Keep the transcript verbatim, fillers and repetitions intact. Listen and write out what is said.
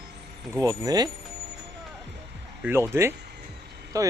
Głodny? Lody? To